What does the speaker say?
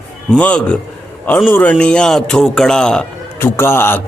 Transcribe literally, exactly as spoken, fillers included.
मग अणुरणिया थोकडा तुका.